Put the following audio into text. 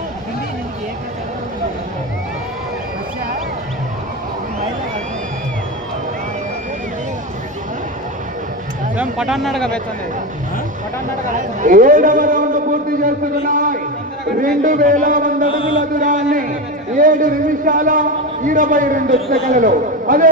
Same Patan నడక పెడుతుంది. ఏడవ రౌండ్ పూర్తి చేసుకున్నాయి. 2100 అడుగుల దూరాన్ని 7 నిమిషాల 22 సెకండ్లు. అదే.